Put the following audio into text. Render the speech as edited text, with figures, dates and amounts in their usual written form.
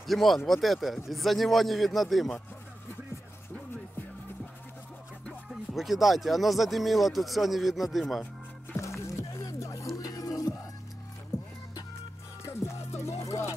Димон, вот это, из-за него не видно дыма. Выкидайте, оно задымило, тут все не видно дыма.